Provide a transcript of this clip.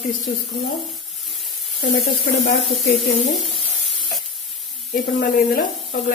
తీసి చూసుకుందాం. టమాటోస్ కూడా బాగా కుక్ అయిపోయింది. ఇప్పుడు మనం ఇందులో ఒక